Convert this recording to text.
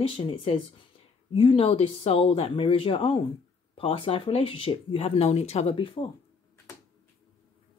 It says, you know this soul that mirrors your own. Past life relationship. You have known each other before.